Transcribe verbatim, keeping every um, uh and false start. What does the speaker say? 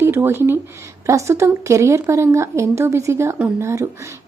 రోహిణి ప్రస్తుతం కెరియర్ పరంగా ఎంతో బిజీగా ఉన్నారు.